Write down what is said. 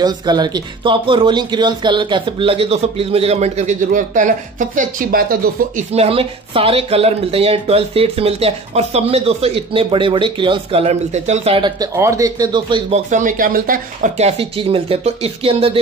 Colour की। तो आपको rolling crayons colour कैसे लगे दोस्तों प्लीज मुझे कमेंट करके जरूर बताना। सबसे अच्छी बात है दोस्तों इसमें हमें सारे कलर मिलते हैं, यानी 12 सेट्स मिलते हैं और सब में दोस्तों इतने बड़े बड़े क्रेयॉन्स कलर मिलते हैं। चलो साइड रखते हैं और देखते हैं दोस्तों इस बॉक्स में हमें क्या मिलता है और कैसी चीज मिलती है। तो इसके अंदर।